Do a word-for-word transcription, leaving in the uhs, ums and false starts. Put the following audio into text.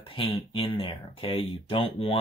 Paint in there, okay? You don't want